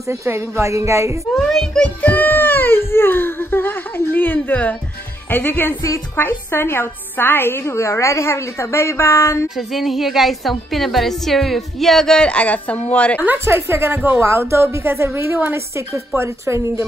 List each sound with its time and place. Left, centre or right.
0.1 s a woman's voice: right
1.3 s a child's voice: centre
2.0 s a woman's voice: left
9.6 s a woman's voice: centre
12.2 s a woman's voice: centre
13.5 s a woman's voice: right
16.2 s a woman's voice: right